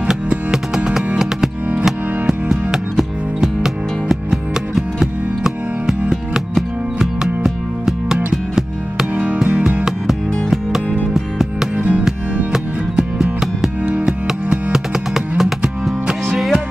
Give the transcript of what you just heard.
(no speech)